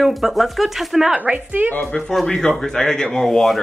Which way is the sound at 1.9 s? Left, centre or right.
Centre.